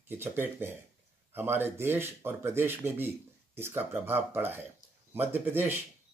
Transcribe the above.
की चपेट में है। हमारे देश और प्रदेश में भी इसका प्रभाव पड़ा है। मध्य प्रदेश।